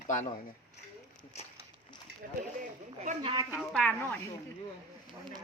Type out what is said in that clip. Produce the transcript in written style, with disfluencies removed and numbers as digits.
ปลาหน่อยไง คนหากินปลาหน่อย